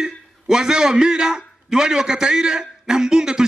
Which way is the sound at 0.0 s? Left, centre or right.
Centre.